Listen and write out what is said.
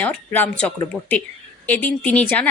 রাম চক্রবর্তী। এদিন তিনি জানান।